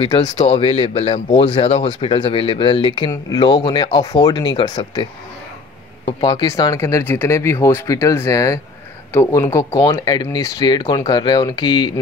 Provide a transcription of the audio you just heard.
Hospitals तो available हैं, बहुत ज़्यादा हॉस्पिटल्स अवेलेबल हैं, लेकिन लोग उन्हें अफोर्ड नहीं कर सकते। तो पाकिस्तान के अंदर जितने भी हॉस्पिटल्स हैं तो उनको कौन एडमिनिस्ट्रेट कौन कर रहा है, उनकी।